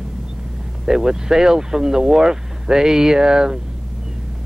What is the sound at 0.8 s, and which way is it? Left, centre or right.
Speech, centre.